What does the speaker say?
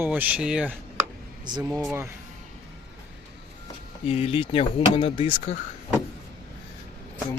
Ще є зимова і літня гума на дисках.